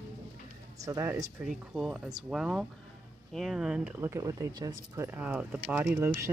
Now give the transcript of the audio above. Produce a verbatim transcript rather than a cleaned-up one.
So that is pretty cool as well. And look at what they just put out, the body lotion.